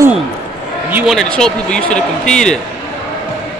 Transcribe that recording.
If you wanted to choke people, you should have competed.